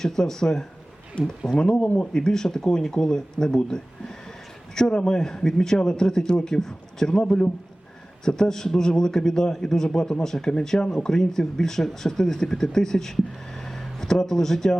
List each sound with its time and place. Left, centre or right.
0.0 s speech: centre
7.2 s speech: left
13.5 s a sound: centre